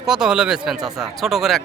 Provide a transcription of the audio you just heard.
কত হলে বেচবেন চাচা? ছোট করে।